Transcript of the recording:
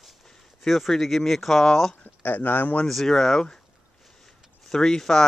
Feel free to give me a call at 910-350.